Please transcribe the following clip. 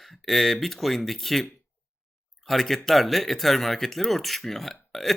Bitcoin'deki hareketlerle Ethereum hareketleri örtüşmüyor.